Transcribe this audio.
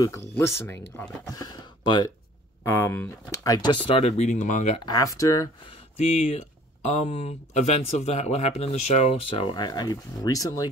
Glistening of it. But I just started reading the manga after the events of what happened in the show, so I recently